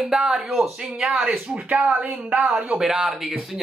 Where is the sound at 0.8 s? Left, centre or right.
Centre.